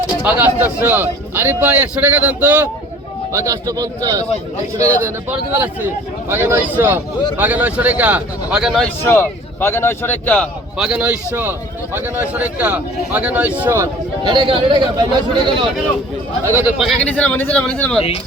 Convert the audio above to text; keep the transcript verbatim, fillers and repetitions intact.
পাকা আটশো। আরে ভাই, একশো টাকা দেন তো। পাকা আটশো পঞ্চাশ, একশো টাকা দেন, পরে দিবা লাগছে। পাকা নয়শো, পাকা নয়শো টাকা, পাকা নয়শো, পাকা নয়শো টাকা, পাকা নয়শো, পাকা নয়শো টাকা, পাকা নয়শো। এটা এটা টাকা ভাই, নয়শো টাকা। পাকা নিচে নামা, নিচে নামা, নিচে নামা।